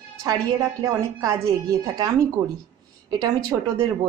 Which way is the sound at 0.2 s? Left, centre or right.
Centre.